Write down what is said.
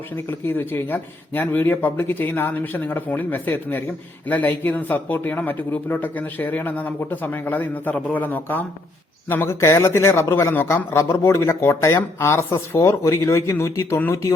ഓപ്ഷനിൽ ക്ലിക്ക് ചെയ്ത് വെച്ച് കഴിഞ്ഞാൽ ഞാൻ വീഡിയോ പബ്ലിക് ചെയ്യുന്ന ആ നിമിഷം നിങ്ങളുടെ ഫോണിൽ മെസ്സേജ് എത്തുന്നതായിരിക്കും. എല്ലാം ലൈക്ക് ചെയ്തൊന്ന് സപ്പോർട്ട് ചെയ്യണം, മറ്റു ഗ്രൂപ്പിലോട്ടൊക്കെ ഒന്ന് ഷെയർ ചെയ്യണം. എന്നാൽ നമുക്കൊട്ടും സമയം കളയാതെ ഇന്നത്തെ റബ്ബർ വില നോക്കാം. നമുക്ക് കേരളത്തിലെ റബ്ബർ വില നോക്കാം. റബ്ബർ ബോർഡ് വില കോട്ടയം RSS 4 ഒരു കിലോയ്ക്ക് 191.